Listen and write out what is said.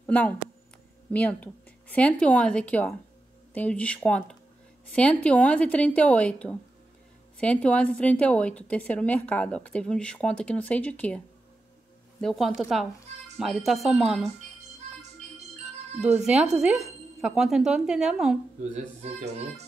Não, minto. 111 aqui, ó. Tem o desconto. 111,38. 111,38. Terceiro mercado, ó. Que teve um desconto aqui, não sei de quê. Deu quanto total? O marido tá somando. 200 e... Essa conta não tô entendendo, não. 261.